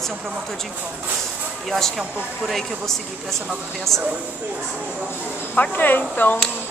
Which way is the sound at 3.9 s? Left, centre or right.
Centre.